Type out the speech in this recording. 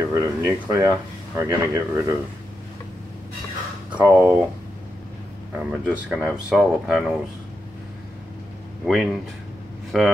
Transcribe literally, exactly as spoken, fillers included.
Get rid of nuclear, we're going to get rid of coal, and we're just going to have solar panels, wind, thermal.